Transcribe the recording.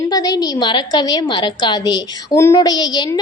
என்பதை நீ மறக்கவே மறக்காதே. உன்னுடைய எண்ண.